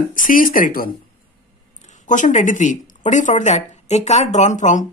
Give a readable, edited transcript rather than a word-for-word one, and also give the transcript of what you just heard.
C is correct one. Question 23. What is probability that a card drawn from